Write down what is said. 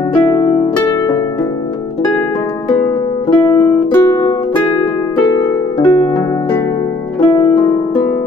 (no speech)